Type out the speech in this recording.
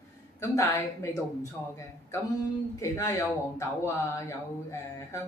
咁但係味道唔錯嘅。咁其他有黃豆啊，有香。